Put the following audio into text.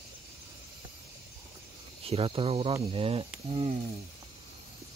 平田がおらんね。うん。